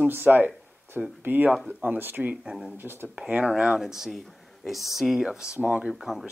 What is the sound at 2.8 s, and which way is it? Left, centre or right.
Speech, right.